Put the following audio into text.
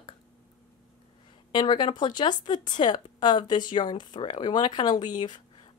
And we're going to pull just the tip of this yarn through. We want to kind of leave